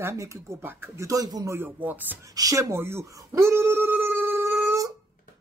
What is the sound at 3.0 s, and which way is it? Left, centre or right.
Speech, right.